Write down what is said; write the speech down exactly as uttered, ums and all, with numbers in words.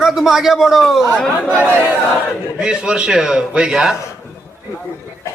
तुम आगे बढ़ो. वीस वर्ष वय घ्या.